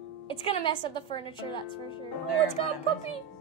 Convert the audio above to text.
It's going to mess up the furniture, that's for sure. Oh, it's got a puppy.